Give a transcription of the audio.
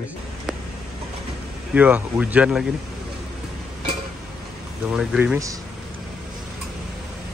Ya, hujan lagi nih. Udah mulai gerimis.